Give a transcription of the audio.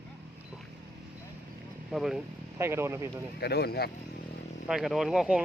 มาเบิ่งไทยกระโดนนะพี่ตัวนี้ กระโดนครับ ไทยกระโดนง้อโค้ง